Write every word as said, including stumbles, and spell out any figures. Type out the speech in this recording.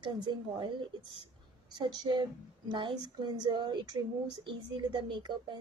Cleansing oil. It's such a nice cleanser. It removes easily the makeup. And